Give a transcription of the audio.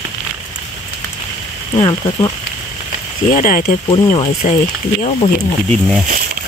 งามคักเนาะ เสียดายแต่ฝนหย่อยใส่ เดี๋ยวบ่เห็น ขี้ดินแน่